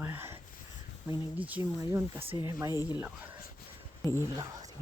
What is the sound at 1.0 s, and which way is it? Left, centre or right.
Speech, centre.